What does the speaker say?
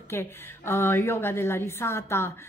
Perché yoga della risata.